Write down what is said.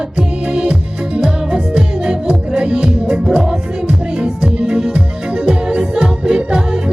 На гостини в Україну просим, приїздіть, де заплітає.